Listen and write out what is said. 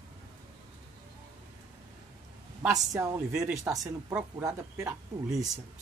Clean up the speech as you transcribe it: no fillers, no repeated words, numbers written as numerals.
Márcia Oliveira está sendo procurada pela polícia.